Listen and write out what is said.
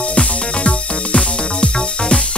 (no speech)